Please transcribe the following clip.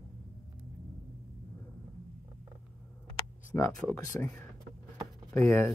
It's not focusing. But yeah,